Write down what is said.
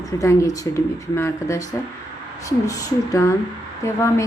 Şuradan geçirdim ipimi arkadaşlar. Şimdi şuradan devam.